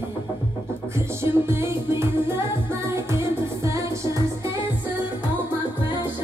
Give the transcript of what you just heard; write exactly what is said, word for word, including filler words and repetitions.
'Cause you make me love my imperfections, answer all my questions.